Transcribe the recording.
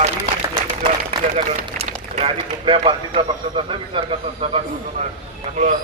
Rally कुठल्या पार्टीचा, पक्षाचा न विचार करता सहभाग नोंदवणार. त्यामुळं.